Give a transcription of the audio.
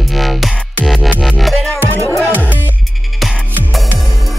Been around the world.